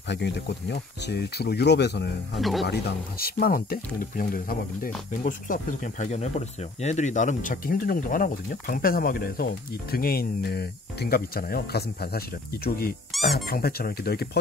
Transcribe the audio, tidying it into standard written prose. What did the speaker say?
발견이 됐거든요. 사실 주로 유럽에서는 한 마리당 한 10만원대 정도 분양되는 사마귀인데 웬걸 숙소 앞에서 그냥 발견을 해버렸어요. 얘네들이 나름 잡기 힘든 종 중 하나거든요. 방패사마귀라 해서 이 등에 있는 등갑 있잖아요. 가슴판. 사실은 이쪽이 방패처럼 이렇게 넓게